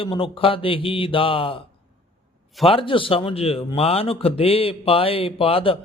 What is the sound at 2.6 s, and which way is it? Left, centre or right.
A man's voice, left.